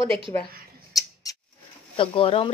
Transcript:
ଦେଖିବା। ତ ଗରମରେ।